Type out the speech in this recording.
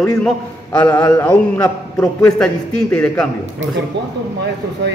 A una propuesta distinta y de cambio. Profesor, ¿cuántos maestros hay?